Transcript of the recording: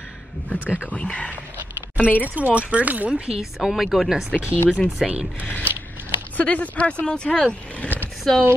Let's get going. I made it to Waterford in one piece. Oh my goodness, the quay was insane. So this is Parcel Motel. So